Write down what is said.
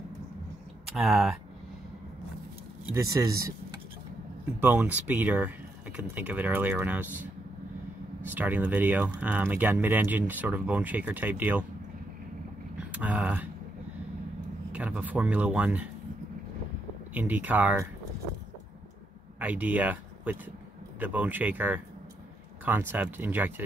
This is Bonespeeder. I couldn't think of it earlier when I was starting the video. Again, mid-engine, sort of Boneshaker type deal. Kind of a Formula One IndyCar idea with the Boneshaker concept injected.